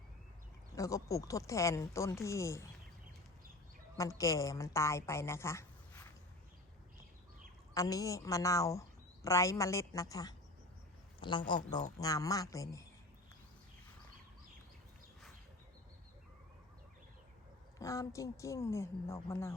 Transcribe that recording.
แล้วก็ปลูกทดแทนต้นที่ มันแก่มันตายไปนะคะ อันนี้มะนาวไร้เมล็ดนะคะ กำลังออกดอกงามมากเลยเนี่ย งามจริงๆเนี่ยดอกมะนาว